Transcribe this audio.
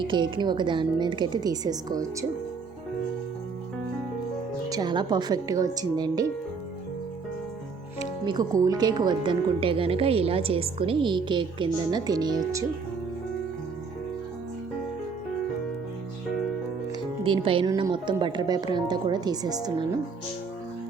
ఈ కేక్ని ఒక దాని మీదకైతే తీసేసుకోవచ్చు. చాలా పర్ఫెక్ట్గా వచ్చిందండి. మీకు కూల్ కేక్ వద్దనుకుంటే కనుక ఇలా చేసుకుని ఈ కేక్ కిందన్న తినేయచ్చు. దీనిపైన ఉన్న మొత్తం బటర్ పేపర్ అంతా కూడా తీసేస్తున్నాను.